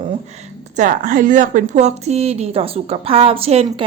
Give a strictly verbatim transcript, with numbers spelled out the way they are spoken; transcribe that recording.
จะให้เลือกเป็นพวกที่ดีต่อสุขภาพ เช่น